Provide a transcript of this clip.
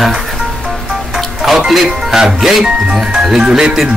Outlet gate, regulated.